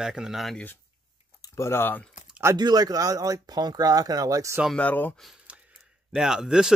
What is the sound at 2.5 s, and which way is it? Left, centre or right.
Speech, right.